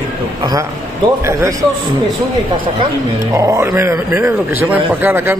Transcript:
Ajá. Dos taquitos, pezuña y cazacán. Oh, miren, miren lo que se va a empacar acá.